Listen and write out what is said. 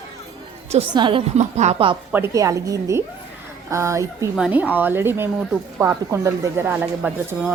చూస్తున్నారు కదా, మా పాప అప్పటికే అలిగింది ఇప్పిమని. ఆల్రెడీ మేము పాపికొండల దగ్గర అలాగే భద్రాచలం.